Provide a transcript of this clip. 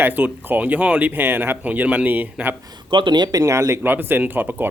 ญ่สุดของยี่ห้อ Liebherr นะครับของเยอรมนีนะครับก็ตัวนี้เป็นงานเหล็ก 100%ถอดประกอบ